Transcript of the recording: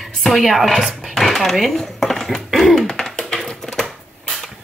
So yeah, I'll just plug that in.